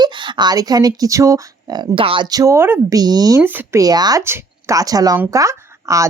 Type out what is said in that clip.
আর এখানে কিছু গাজর, বিনস, পেঁয়াজ, কাঁচা লঙ্কা, আদা।